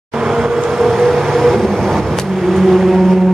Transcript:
(no speech)